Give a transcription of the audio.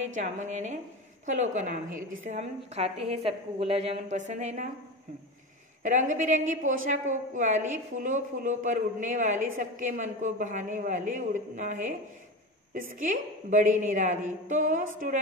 जामुन यानी फलों का नाम है जिसे हम खाते हैं। सबको गुलाब जामुन पसंद है ना। रंग बिरंगी पोशाकों वाली, फूलों फूलों पर उड़ने वाली, सबके मन को बहाने वाली, उड़ना है इसकी बड़ी निराली। तो स्टूडेंट।